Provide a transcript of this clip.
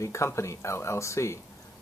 Company, LLC.